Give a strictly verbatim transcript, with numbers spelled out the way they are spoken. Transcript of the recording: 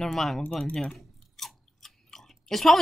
Never mind, we're going here. It's probably.